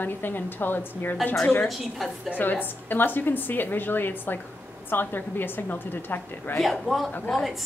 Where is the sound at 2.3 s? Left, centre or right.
Left.